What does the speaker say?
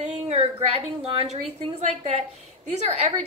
Or grabbing laundry, things like that. These are everyday.